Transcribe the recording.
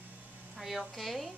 Are you okay?